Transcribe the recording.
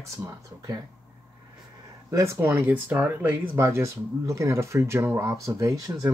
Next month, okay? Let's go on and get started, ladies, by just looking at a few general observations, and